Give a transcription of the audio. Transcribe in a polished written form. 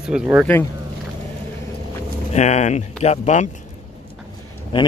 Was working and got bumped. And